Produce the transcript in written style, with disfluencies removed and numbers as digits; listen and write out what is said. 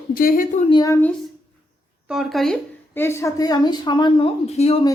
যেহেতু নিরামিষ তরকারি, এর সাথে আমি সামান্য ঘিও।